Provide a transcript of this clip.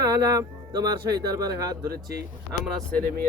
তোমার সেই দরবারে হাত ধরেছি, আমরা ছেলে মেয়ে।